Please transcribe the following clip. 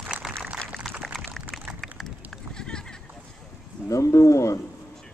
Number 1.